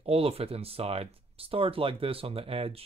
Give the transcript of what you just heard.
all of it inside. Start like this on the edge.